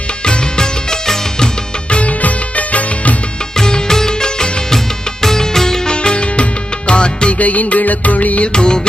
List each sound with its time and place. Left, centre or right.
0.3 s music: centre
1.9 s music: left
3.5 s music: centre
7.3 s music: left
8.5 s music: left